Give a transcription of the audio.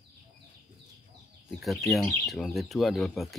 Tiga tiang di lantai 2 adalah bagian.